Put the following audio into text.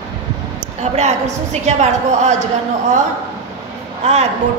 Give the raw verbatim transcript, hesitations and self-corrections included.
આપણે આગળ શું શીખ્યા બાળકો? અ અજગરનો અ, આગ, બોટ.